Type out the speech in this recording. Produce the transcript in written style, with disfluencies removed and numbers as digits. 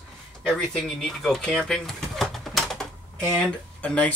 Everything you need to go camping, and a nice